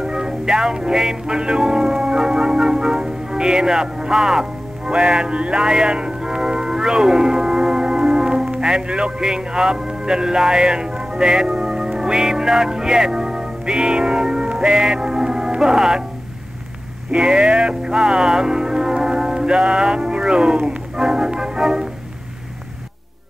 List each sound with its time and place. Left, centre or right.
0.0 s music: centre
17.1 s music: right